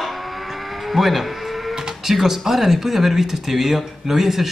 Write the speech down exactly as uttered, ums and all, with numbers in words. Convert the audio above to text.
Bueno, chicos, ahora después de haber visto este video, lo voy a hacer.